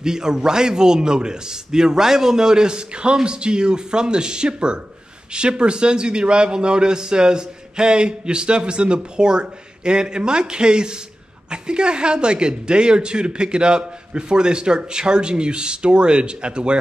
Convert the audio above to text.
The arrival notice. The arrival notice comes to you from the shipper. Shipper sends you the arrival notice, says, hey, your stuff is in the port. And in my case, I think I had like a day or two to pick it up before they start charging you storage at the warehouse.